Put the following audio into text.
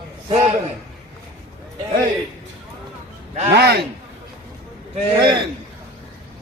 7, 8, 9, 10.